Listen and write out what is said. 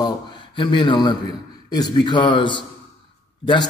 Him being an Olympian is because that's